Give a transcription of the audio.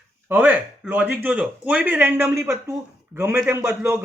હવે લોજિક જોજો, કોઈ બી રેન્ડમલી પત્તું ગમે તેમ બદલો.